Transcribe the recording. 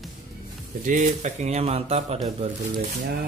Jadi packingnya mantap, ada bubble wrapnya.